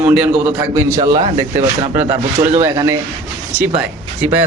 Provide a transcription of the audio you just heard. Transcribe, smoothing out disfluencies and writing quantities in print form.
মুন্ডিয়ান কবুতর থাকবে ইনশাল্লাহ, দেখতে পাচ্ছেন আপনারা। তারপর চলে যাবো এখানে চিপায়। চিপায়।